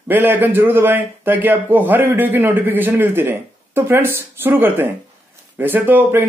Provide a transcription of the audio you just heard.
Bell icon जरूर दबाएं ताकि आपको हर वीडियो की नोटिफिकेशन मिलती रहे। तो फ्रेंड्स शुरू करते हैं। वैसे तो।